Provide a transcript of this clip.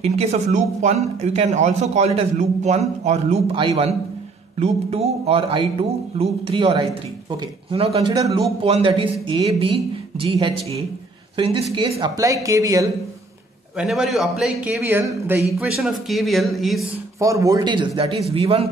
In case of loop 1, you can also call it as loop 1 or loop I1, loop 2 or I2, loop 3 or I3. Okay, so now consider loop 1, that is ABGHA. So in this case, apply KVL. Whenever you apply KVL, the equation of KVL is for voltages, that is V1